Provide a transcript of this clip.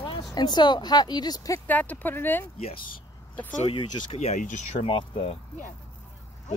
And so how, you just pick that to put it in? Yes. The food? So you just, yeah, you just trim off the